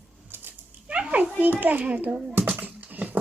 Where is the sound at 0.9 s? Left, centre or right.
Right.